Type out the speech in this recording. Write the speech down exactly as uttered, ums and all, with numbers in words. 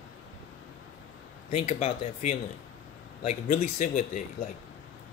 Think about that feeling. Like, really sit with it. Like,